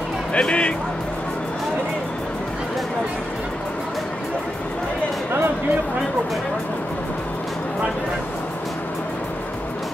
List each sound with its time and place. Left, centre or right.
0.3 s speech: left